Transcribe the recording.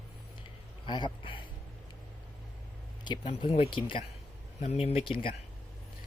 มาครับ เก็บน้ำผึ้งไว้กินกัน น้ำมิมไว้กินกัน